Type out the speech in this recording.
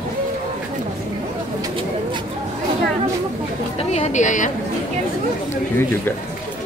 Pinter ya dia ya. Ini juga.